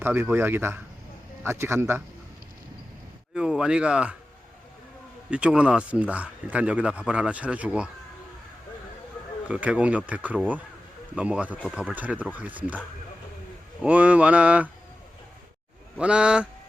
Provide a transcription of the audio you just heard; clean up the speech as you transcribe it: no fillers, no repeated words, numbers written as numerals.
밥이 보약이다. 아찌 간다. 아유, 완이가 이쪽으로 나왔습니다. 일단 여기다 밥을 하나 차려주고 그 계곡 옆 데크로 넘어가서 또 밥을 차리도록 하겠습니다. 오, 완아, 완아.